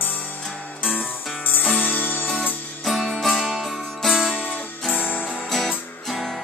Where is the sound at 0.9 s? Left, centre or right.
Left.